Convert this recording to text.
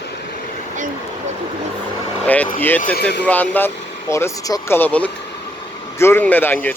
Evet, roketimiz. Evet, İETT durağından orası çok kalabalık. Görünmeden geç.